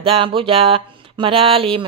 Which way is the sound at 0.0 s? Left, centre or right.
Right.